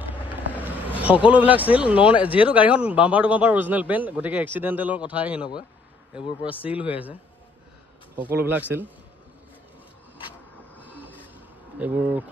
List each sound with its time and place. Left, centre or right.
0.5 s speech: centre
2.2 s speech: centre
2.5 s a man's voice: centre
6.6 s a man's voice: centre
8.2 s speech: centre
10.8 s a sound: centre
11.8 s speech: centre